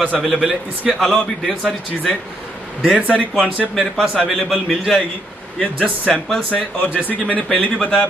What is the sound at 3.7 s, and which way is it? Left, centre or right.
A man's voice, centre.